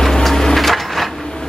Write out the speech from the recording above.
(no speech)